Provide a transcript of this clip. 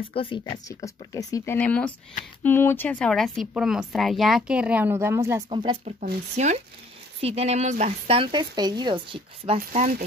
Cositas, chicos, porque sí tenemos muchas ahora sí por mostrar, ya que reanudamos las compras por comisión. Sí tenemos bastantes pedidos, chicos, bastante.